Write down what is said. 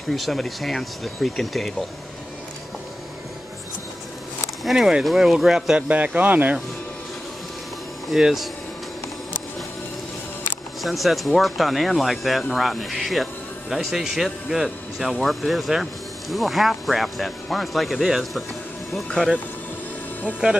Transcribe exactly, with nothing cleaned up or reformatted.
Through somebody's hands to the freaking table. Anyway, the way we'll grab that back on there is, since that's warped on the end like that and rotten as shit. Did I say shit? Good. You see how warped it is there? We will half graft that. Well, it's like it is, but we'll cut it. We'll cut it.